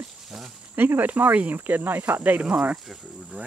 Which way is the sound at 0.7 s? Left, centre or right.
Right.